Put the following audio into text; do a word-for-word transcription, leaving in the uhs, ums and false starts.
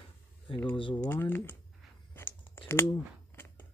There goes one, two.